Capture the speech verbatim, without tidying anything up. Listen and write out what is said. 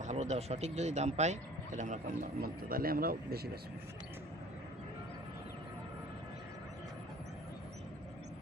ভালো দাম, সঠিক যদি দাম পাই তাহলে আমরা কম দাম, তাহলে আমরা বেশি বেচবো।